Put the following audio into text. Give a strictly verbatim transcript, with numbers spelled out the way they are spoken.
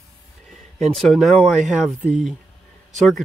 And so now I have the circuit.